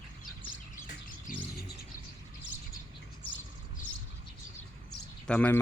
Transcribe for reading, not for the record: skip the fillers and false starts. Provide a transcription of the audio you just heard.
นี่ แต่ให